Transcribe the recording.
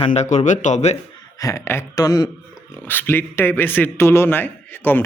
ঠান্ডা করবে, তবে হ্যাঁ, 1 ton split type এসির তুলনায় কম।